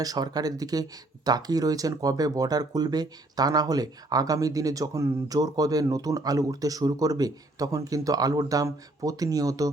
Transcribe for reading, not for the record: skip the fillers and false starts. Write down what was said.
সরকারের দিকে তাকিয়ে রয়েছেন কবে বর্ডার খুলবে। তা না হলে আগামী দিনে যখন জোর কদমে নতুন আলু উঠতে শুরু করবে, তখন কিন্তু আলুর দাম প্রতিনিয়ত।